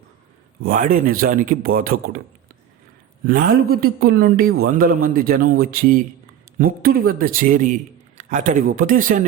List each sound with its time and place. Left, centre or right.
0.6 s speech: right
3.2 s speech: right